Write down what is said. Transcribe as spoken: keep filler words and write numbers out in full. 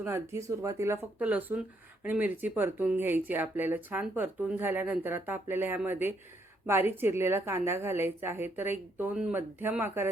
आधी सुरुवातीला फक्त लसूण आणि मिरची परतून घ्यायची आपल्याला. छान परतून झाल्यानंतर आता आपल्याला ह्यामध्ये बारीक चिरलेला कांदा घालायचा आहे. तर एक दोन मध्यम आकाराचे.